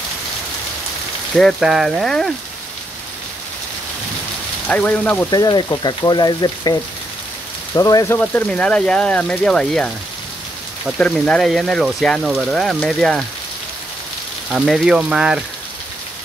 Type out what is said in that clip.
¿Qué tal, eh? Ay, güey, una botella de Coca-Cola, es de PET. Todo eso va a terminar allá a media bahía. Va a terminar ahí en el océano, ¿verdad? A medio mar.